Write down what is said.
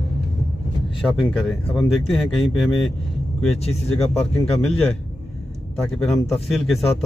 Shopping करें। अब हम देखते हैं कहीं पे हमें कोई अच्छी सी जगह पार्किंग का मिल जाए, ताकि फिर हम तफसील के साथ।